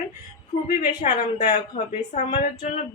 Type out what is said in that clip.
খুবই বেশি আরামদায়ক হবে সামারের জন্য।